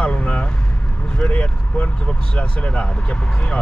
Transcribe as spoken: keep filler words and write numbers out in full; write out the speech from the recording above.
Né? Vamos ver aí quando que eu vou precisar acelerar. Daqui a pouquinho, ó.